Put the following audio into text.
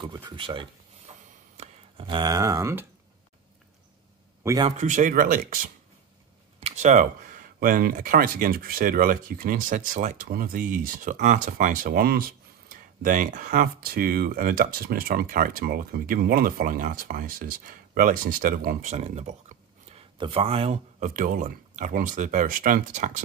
Good with Crusade. And we have Crusade Relics. So, when a character gains a Crusade Relic, you can instead select one of these. So, Artificer ones, they have to, an Adeptus Ministorum character model can be given one of the following Artificers Relics instead of 1% in the book. The Vial of Dolan. Add one to the bearer's strength, attacks,